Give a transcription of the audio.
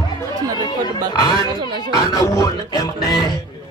Tuna record back. An awuon ema ne.